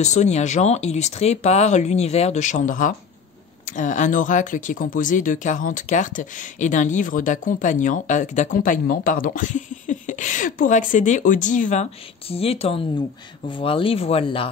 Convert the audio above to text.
Sonia Jean, illustré par l'univers de Chandra. Un oracle qui est composé de 40 cartes et d'un livre d'accompagnement, pardon, pour accéder au divin qui est en nous. Voilà, voilà.